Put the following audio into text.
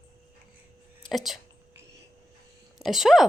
এসো এসো।